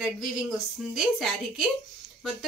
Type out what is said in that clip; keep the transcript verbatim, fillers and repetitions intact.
Thread weaving వస్తుంది శారీకి మొత్తం.